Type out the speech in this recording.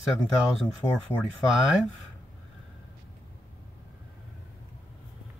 7,445.